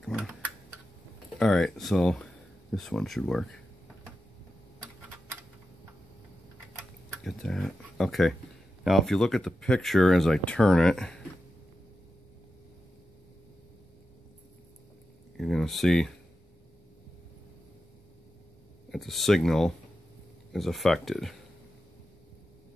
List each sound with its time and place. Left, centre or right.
0.0 s typing: centre
1.4 s speech: centre
7.1 s speech: centre
15.3 s a sound: centre
18.9 s speech: centre